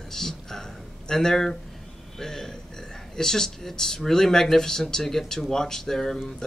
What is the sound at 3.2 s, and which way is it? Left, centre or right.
Speech, centre.